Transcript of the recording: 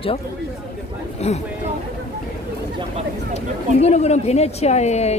그죠? 이거는 그럼 베네치아의.